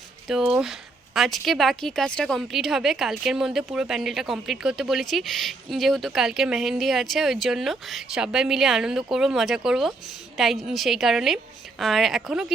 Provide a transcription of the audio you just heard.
তো আজকে বাকি কাজটা কমপ্লিট হবে, কালকের মধ্যে পুরো প্যান্ডেলটা কমপ্লিট করতে বলেছি, যেহেতু কালকে মেহেন্দি আছে, ওই জন্য সবাই মিলে আনন্দ করব, মজা করব, তাই সেই কারণে। আর এখনও।